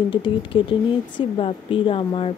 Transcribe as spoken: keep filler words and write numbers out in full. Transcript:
তিনটে টিকিট কেটে নিয়েছি, বাপির আমার।